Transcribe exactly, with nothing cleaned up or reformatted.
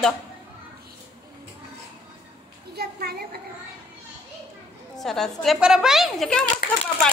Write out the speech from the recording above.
સરસ, ક્લેપ કરો ભાઈ. જો કેવું મસ્ત.